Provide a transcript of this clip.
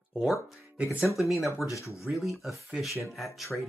Or it could simply mean that we're just really efficient at trading.